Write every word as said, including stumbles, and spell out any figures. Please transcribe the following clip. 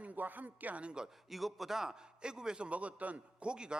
하나님과 함께하는 것, 이것보다 애굽에서 먹었던 고기가.